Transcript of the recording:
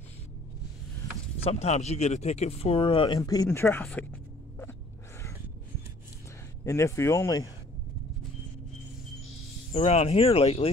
Sometimes you get a ticket for impeding traffic. And if you only around here lately,